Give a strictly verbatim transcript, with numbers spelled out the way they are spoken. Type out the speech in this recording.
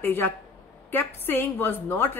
Teja kept saying was not.